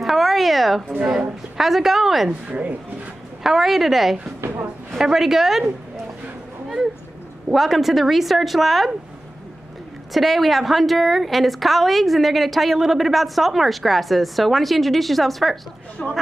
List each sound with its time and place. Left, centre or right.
0.0 s a sound: centre
1.6 s a woman's voice: centre
2.4 s speech: right
3.4 s a woman's voice: centre
7.5 s a woman's voice: centre
10.1 s a woman's voice: centre
16.0 s speech: centre